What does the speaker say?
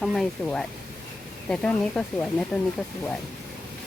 ทำไมสวย แต่ต้นนี้ก็สวยนะต้นนี้ก็สวย